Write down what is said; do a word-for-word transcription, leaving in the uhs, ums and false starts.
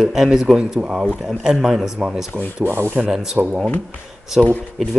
M is going to out, and n minus one is going to out, and then so on. So it will.